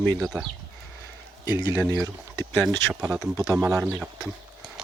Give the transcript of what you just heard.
Da ilgileniyorum. Diplerini çapaladım, budamalarını yaptım.